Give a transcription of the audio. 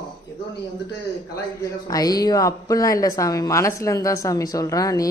ஏதோ நீ வந்துட்டு கலாய்க்கிறதுக்காக சொல்ற. ஐயோ, அப்படிலாம் இல்லை சாமி, மனசுலேருந்து தான் சாமி சொல்கிறேன். நீ.